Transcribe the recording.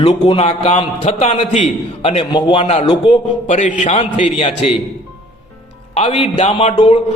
લોકોના કામ થતા નથી અને મહુવાના લોકો પરેશાન થઈ રહ્યા છે. આવી ડામાડોળ.